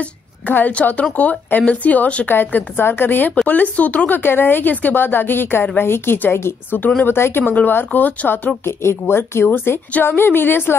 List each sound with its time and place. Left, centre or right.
0.0 s a woman's voice: left
4.2 s speech: left
7.4 s speech: left
8.6 s speech: left